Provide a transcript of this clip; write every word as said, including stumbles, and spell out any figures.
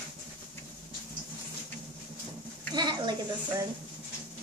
Look at this one.